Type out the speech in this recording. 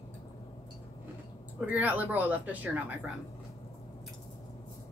If you're not liberal or leftist, you're not my friend.